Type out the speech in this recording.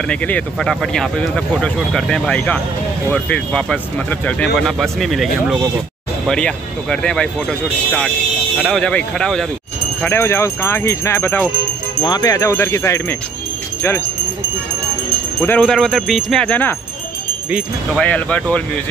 करने के लिए। तो फटाफट यहाँ पे भी मतलब फ़ोटो शूट करते हैं भाई का और फिर वापस मतलब चलते हैं, वरना बस नहीं मिलेगी हम लोगों को। बढ़िया, तो करते हैं भाई photo shoot start. खड़ा हो जा भाई, खड़ा हो जा, तू खड़े हो जाओ। कहाँ खींचना है बताओ, वहाँ पे आ जाओ, उधर की साइड में चल, उधर उधर उधर बीच में आ जाना, बीच में। तो भाई Albert hall museum.